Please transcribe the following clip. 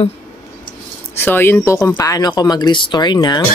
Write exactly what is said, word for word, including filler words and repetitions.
So, yun po kung paano ako mag-restore ng